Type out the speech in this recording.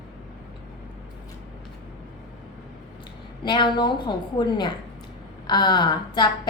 แนวโน้มของคุณเนี่ย จะเป